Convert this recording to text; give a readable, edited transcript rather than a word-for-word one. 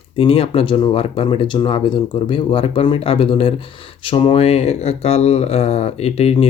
তিনি আপনার জন্য ওয়ার্ক পারমিটের জন্য আবেদন করবে। ওয়ার্ক পারমিট আবেদনের সময়কাল এটাই।